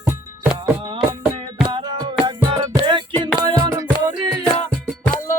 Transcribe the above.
সামনে দাঁড়াও একবার দেখি নয়ন ভরিয়া। ভালো।